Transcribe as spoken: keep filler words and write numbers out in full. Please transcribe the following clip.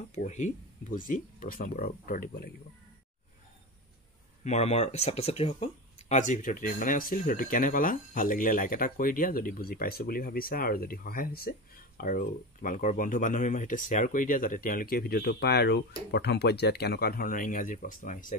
পঢ়ি বুজি প্ৰশ্নবোৰৰ উত্তৰ দিব লাগিব। মৰমৰ ছাত্ৰ ছাত্ৰীসকল, আজিৰ ভিডিঅ'টো ইমানে আছিল। ভিডিঅ'টো কেনে পালা? ভাল লাগিলে লাইক এটা কৰি দিয়া যদি বুজি পাইছোঁ বুলি ভাবিছা আৰু যদি সহায় হৈছে, আৰু তোমালোকৰ বন্ধু বান্ধৱীৰ সৈতে শ্বেয়াৰ কৰি দিয়া, যাতে তেওঁলোকে ভিডিঅ'টো পায় আৰু প্ৰথম পৰ্যায়ত কেনেকুৱা ধৰণৰ ইংৰাজীৰ প্ৰশ্ন আহিছে।